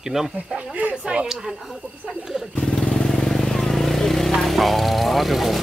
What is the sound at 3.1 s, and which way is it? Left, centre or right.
Vehicle, centre.